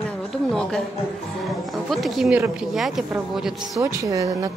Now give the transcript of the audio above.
Народу много. Вот такие мероприятия проводят в Сочи на